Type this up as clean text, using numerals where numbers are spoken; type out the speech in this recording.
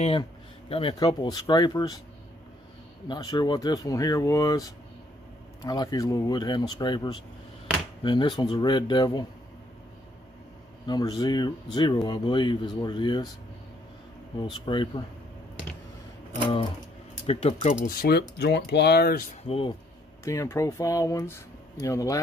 Got me a couple of scrapers. Not sure what this one here was. I like these little wood handle scrapers. Then this one's a Red Devil. Number zero, I believe, is what it is. Little scraper. Picked up a couple of slip joint pliers, little thin profile ones. You know, the